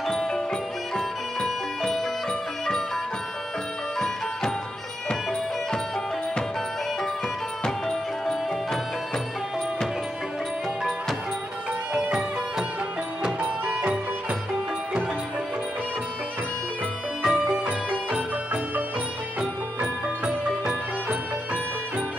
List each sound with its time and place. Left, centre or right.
0.0 s music: centre
7.6 s music: centre
12.1 s music: centre
17.2 s music: centre
17.6 s music: right
20.2 s music: centre